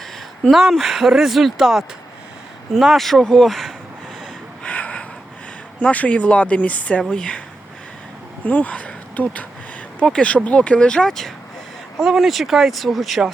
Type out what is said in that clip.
Нам результат нашої влади місцевої. Ну, тут поки що блоки лежать, але вони чекають свого часу.